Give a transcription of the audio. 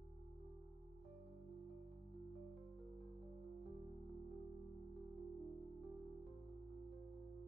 (no speech)